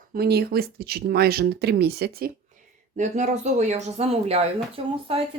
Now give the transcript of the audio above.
Мені їх вистачить майже на 3 місяці. Неодноразово я вже замовляю на цьому сайті.